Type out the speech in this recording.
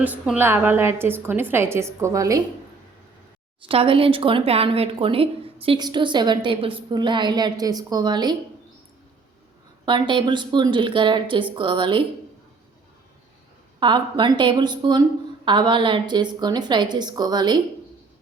స్పూన్ల ఆవాలు యాడ్ చేసుకొని ఫ్రై చేసుకోవాలి. స్టవ్ వెలిగించుకొని ప్యాన్ పెట్టుకొని 6 to 7 table స్పూన్ల ఆయిల్ యాడ్ చేసుకోవాలి. 1 టేబుల్ స్పూన్ జీలకర్ర యాడ్ చేసుకోవాలి. 1 టేబుల్ స్పూన్ ఆవాలు యాడ్ చేసుకొని ఫ్రై చేసుకోవాలి.